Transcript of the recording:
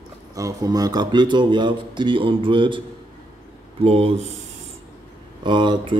From our calculator, we have 300 plus